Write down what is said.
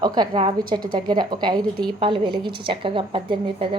ఒక రావి చెట్టు దగ్గర ఒక 5 దీపాలు వెలిగించి చక్కగా 18.